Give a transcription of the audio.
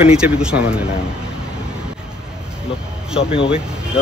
नीचे भी कुछ सामान लेना है। लो शॉपिंग हो गई।